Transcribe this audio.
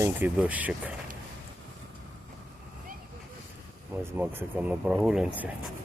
Маленький дощик. Ми з Максиком на прогулянці.